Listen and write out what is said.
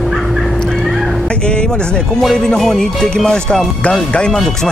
はい、今ですね、木漏れ日の方に行ってきました。大満足しま